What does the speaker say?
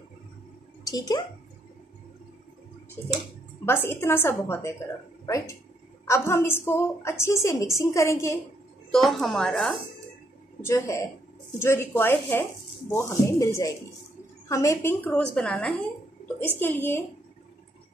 ठीक है, ठीक है, बस इतना सा बहुत है कलर, राइट। अब हम इसको अच्छे से मिक्सिंग करेंगे तो हमारा जो है, जो रिक्वायर है वो हमें मिल जाएगी। हमें पिंक रोज़ बनाना है तो इसके लिए।